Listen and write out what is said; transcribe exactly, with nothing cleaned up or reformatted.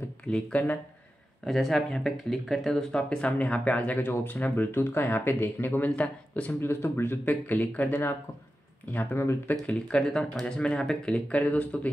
Click करना है। और जैसे आप यहाँ पे क्लिक करते हैं दोस्तों, आपके सामने यहाँ पे आ जाएगा जो ऑप्शन है ब्लूटूथ का, यहाँ पे देखने को मिलता है। तो सिंपली दोस्तों ब्लूटूथ पे क्लिक कर देना आपको। यहाँ पे मैं ब्लूटूथ पे क्लिक कर देता हूँ और जैसे मैंने यहाँ पे क्लिक कर दिया दोस्तों, तो।